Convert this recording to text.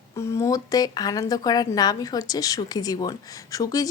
মুহূর্তে আনন্দ করার নামই হচ্ছে সুখী জীবন। সুখী।